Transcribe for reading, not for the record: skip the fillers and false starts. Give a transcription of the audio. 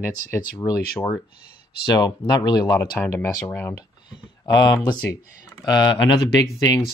It's really short, so not really a lot of time to mess around. Let's see. Another big thing.